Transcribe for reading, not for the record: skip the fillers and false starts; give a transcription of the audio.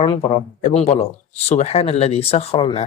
করো এবং বলো, সুবহানাল্লাযী সাখখারা লানা।